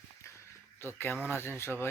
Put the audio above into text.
তো কেমন আছেন সবাই?